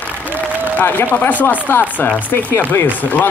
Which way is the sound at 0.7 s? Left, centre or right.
Left.